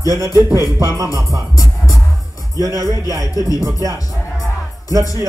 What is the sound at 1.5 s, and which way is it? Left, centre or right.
Music, left.